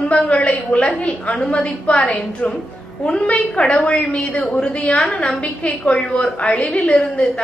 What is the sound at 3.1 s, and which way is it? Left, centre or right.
A woman's voice, left.